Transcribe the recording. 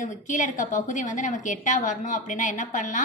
கீழே இருக்க பகுதி வந்து நமக்கு 8ஆக வரணும் அப்படின்னா என்ன பண்ணலாம்?